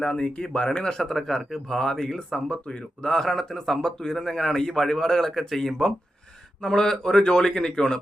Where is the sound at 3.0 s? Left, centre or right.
Centre.